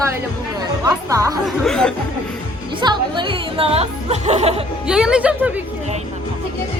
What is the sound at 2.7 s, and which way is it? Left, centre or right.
Speech, centre.